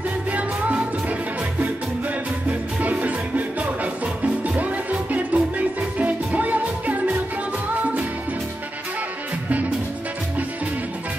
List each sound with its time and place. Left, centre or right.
0.3 s music: right
2.8 s music: right